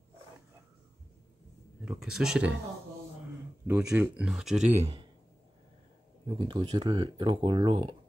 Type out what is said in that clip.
이렇게 쑤시래. 노즐이 여기 노즐을 이걸로.